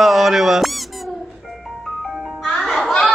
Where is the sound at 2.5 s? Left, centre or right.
Centre.